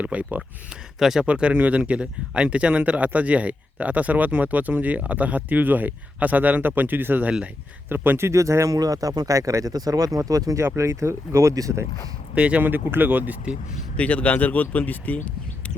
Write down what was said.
पाईपावर. तर अशा प्रकारे नियोजन केलं. आणि त्याच्यानंतर आता जे आहे, तर आता सर्वात महत्त्वाचं म्हणजे आता हा तीळ जो आहे हा साधारणतः 25 दिवसाचा झालेला आहे. तर 25 दिवस झाल्यामुळं आता आपण काय करायचं, तर सर्वात महत्त्वाचं म्हणजे आपल्याला इथं गवत दिसत आहे. तर याच्यामध्ये कुठलं गवत दिसते, तर याच्यात गाजर गवत पण दिसते.